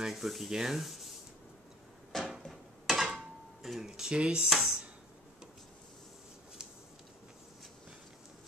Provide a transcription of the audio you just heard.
MacBook again. And the case.